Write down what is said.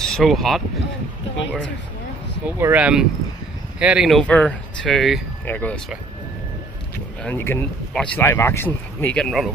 So hot. Oh, the lights are for us. But we're heading over to, yeah, go this way. And you can watch live action, me getting run over.